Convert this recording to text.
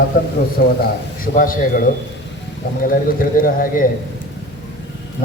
ಸ್ವಾತಂತ್ರ್ಯೋತ್ಸವದ ಶುಭಾಶಯಗಳು. ನಮಗೆಲ್ಲರಿಗೂ ತಿಳಿದಿರೋ ಹಾಗೆ.